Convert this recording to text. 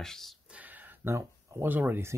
Now, I was already thinking.